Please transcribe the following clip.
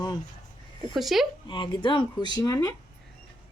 তুই খুশি? একদম খুশি মানে।